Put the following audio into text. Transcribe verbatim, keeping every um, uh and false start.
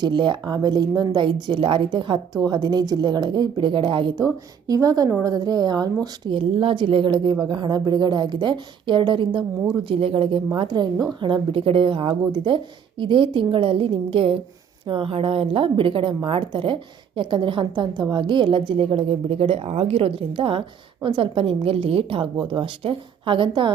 ಜಿಲ್ಲೆ, ಆಮೇಲೆ ಇನ್ನೊಂದು ಐದು ಜಿಲ್ಲೆ, ಆ ರೀತಿಯಾಗಿ ಹತ್ತು ಹದಿನೈದು ಜಿಲ್ಲೆಗಳಿಗೆ ಬಿಡುಗಡೆ ಆಗಿತ್ತು. ಇವಾಗ ನೋಡೋದಾದರೆ ಆಲ್ಮೋಸ್ಟ್ ಎಲ್ಲ ಜಿಲ್ಲೆಗಳಿಗೆ ಇವಾಗ ಹಣ ಬಿಡುಗಡೆ ಆಗಿದೆ. ಎರಡರಿಂದ ಮೂರು ಜಿಲ್ಲೆಗಳಿಗೆ ಮಾತ್ರ ಇನ್ನೂ ಹಣ ಬಿಡುಗಡೆ ಆಗೋದಿದೆ. ಇದೇ ತಿಂಗಳಲ್ಲಿ ನಿಮಗೆ ಹಣ ಎಲ್ಲ ಬಿಡುಗಡೆ ಮಾಡ್ತಾರೆ. ಯಾಕಂದರೆ ಹಂತ ಹಂತವಾಗಿ ಎಲ್ಲ ಜಿಲ್ಲೆಗಳಿಗೆ ಬಿಡುಗಡೆ ಆಗಿರೋದ್ರಿಂದ ಒಂದು ಸ್ವಲ್ಪ ನಿಮಗೆ ಲೇಟ್ ಆಗ್ಬೋದು ಅಷ್ಟೇ. ಹಾಗಂತ.